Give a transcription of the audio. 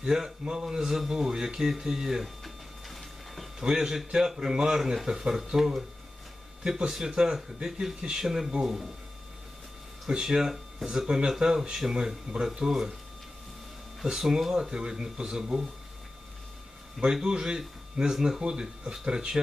Я мало не забув, який ти є. Твоє життя примарне та фартове, ти по світах де тільки ще не був. Хоч я запам'ятав, що ми братове, та сумувати ледь не позабув. Байдужий не знаходить, а втрачає.